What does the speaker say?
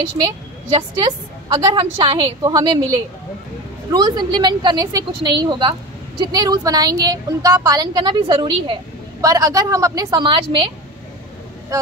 देश में जस्टिस अगर हम चाहें तो हमें मिले। रूल्स इम्प्लीमेंट करने से कुछ नहीं होगा, जितने रूल्स बनाएंगे उनका पालन करना भी ज़रूरी है, पर अगर हम अपने समाज में।